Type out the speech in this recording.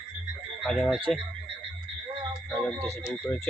আজান আছে, আজান দিয়ে সেটিং করেছে।